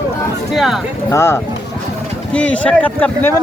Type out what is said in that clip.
হ্যাঁ। কি সাক্ষাৎকার নেবেন?